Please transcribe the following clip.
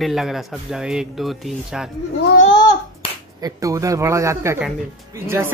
लग रहा सब जगह, 1 2 3 4। एक तो उधर बड़ा जात का कैंडल। जैसे।